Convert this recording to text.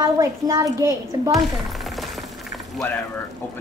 By the way, it's not a gate, it's a bunker. Whatever. Open.